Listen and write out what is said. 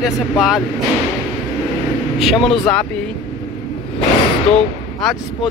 Essa Palio. Chama no zap aí. Estou à disposição.